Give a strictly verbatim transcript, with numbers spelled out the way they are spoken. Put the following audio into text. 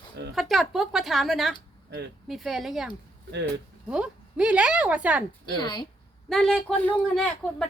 เออ เขาจอดปุ๊บเขาถามเลยนะ เออ มีแฟนหรือยัง เออ โหมีแล้วว่ะสัน ที่ไหน นั่นเลยคนลุงแน่คน